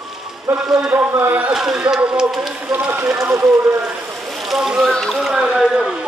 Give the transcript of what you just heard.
Met twee van FC Geldermalsen, eentje van FC Ammerzoden, van de Rijder.